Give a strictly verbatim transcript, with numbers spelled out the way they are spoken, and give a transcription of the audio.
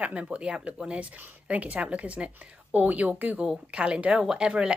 Can't remember what the Outlook one is. I think it's Outlook, isn't it? Or your Google Calendar or whatever.